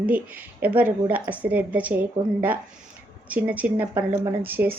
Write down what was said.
ఎవరు కూడా అశ్రద్ధ చేయకుండా చిన్న చిన్న పనులు మనం.